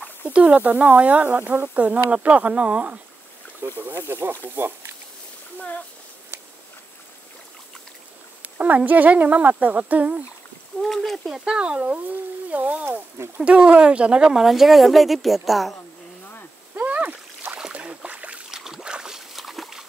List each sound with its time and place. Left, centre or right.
0.3 s speech: right
3.6 s speech: right
4.6 s speech: right
5.6 s speech: left
8.4 s speech: right
10.8 s a woman's voice: centre
11.3 s speech: right
12.4 s speech: right
13.4 s speech: right
14.3 s a woman's voice: centre
16.7 s splash: right
17.7 s boat: right
18.5 s boat: centre
19.3 s trickle: centre